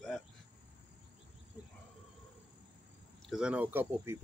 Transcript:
That. Because I know a couple people.